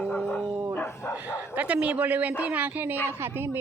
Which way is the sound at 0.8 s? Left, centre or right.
Left.